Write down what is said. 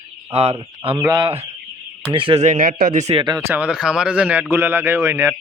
আর আমরা নিচে যে নেটটা দিছি, এটা হচ্ছে আমাদের খামারে যে নেটগুলো লাগে ওই নেট।